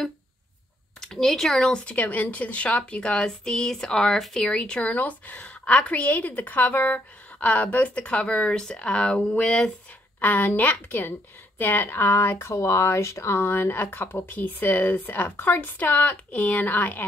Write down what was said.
New journals to go into the shop, you guys. These are fairy journals. I created the cover, both the covers, with a napkin that I collaged on a couple pieces of cardstock, and I